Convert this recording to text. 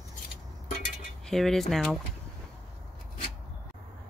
Here it is now.